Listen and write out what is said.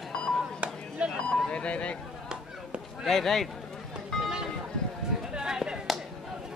Right, right, right, right, right.